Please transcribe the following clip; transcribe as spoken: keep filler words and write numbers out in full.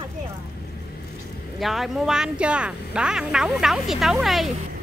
Rồi mua ban chưa? Đó ăn đấu đấu chị Tú đi.